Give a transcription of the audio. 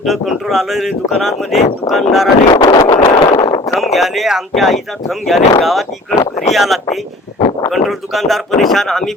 Control आलं रे दुकानामध्ये, दुकानदाराने थंब घ्याले, आमच्या आईचा थंब घ्याले, गावात इकडं घरी या लागते. कंट्रोल दुकानदार परेशान, आम्ही.